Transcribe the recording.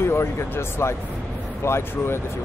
Or you can just like fly through it if you